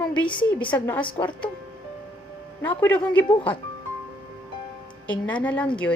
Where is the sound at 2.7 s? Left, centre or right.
Centre.